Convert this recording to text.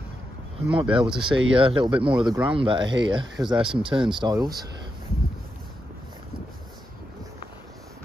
We might be able to see a little bit more of the ground better here because there's some turnstiles.